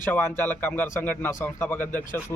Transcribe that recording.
वाहन चालक कामगार संघटना संस्थापक अध्यक्ष.